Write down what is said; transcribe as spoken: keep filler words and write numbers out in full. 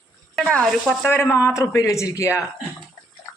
എടാ, ഒരു കൊത്തവരെ മാത്രം ഉപ്പേരി വെച്ചിരിക്കുക.